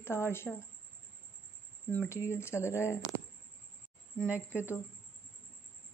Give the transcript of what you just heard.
तहाशा material चल रहा है नेक पे तो।